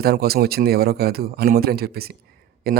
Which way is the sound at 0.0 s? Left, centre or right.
Right.